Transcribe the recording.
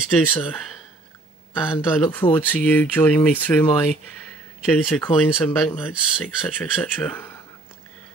Do so. And I look forward to you joining me through my journey through coins and banknotes, etc., etc.